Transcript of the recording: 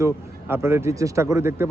আপনারা এটি চেষ্টা করে দেখতে।